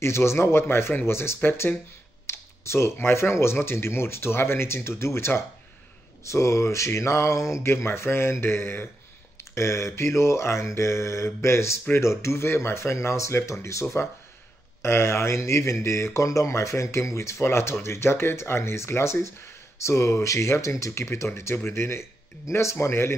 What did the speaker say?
It was not what my friend was expecting. So my friend was not in the mood to have anything to do with her. So she now gave my friend a pillow and a bedspread or duvet. My friend now slept on the sofa. And even the condom my friend came with fall out of the jacket and his glasses. So she helped him to keep it on the table. The next morning, early